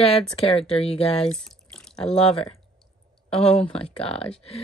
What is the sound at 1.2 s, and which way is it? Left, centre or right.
Drip, centre.